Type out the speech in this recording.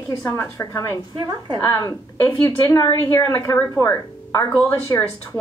Thank you so much for coming. You're welcome. If you didn't already hear on the Cub Report, our goal this year is